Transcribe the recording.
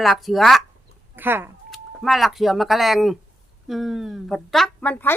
ลักเสือ ค่ะ มาลักเสือมากระแลง อืม พอจักมันไผ